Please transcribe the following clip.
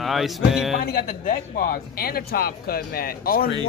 Nice, man. He finally got the deck box and the top cut mat. All in